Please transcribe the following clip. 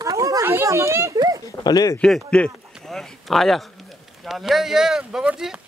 ले ले ले आजा। ये बगोट जी।